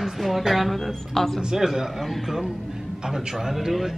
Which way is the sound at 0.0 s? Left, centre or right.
Centre.